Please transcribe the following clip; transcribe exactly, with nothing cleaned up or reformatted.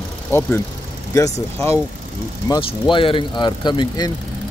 Open. Guess how much wiring are coming in.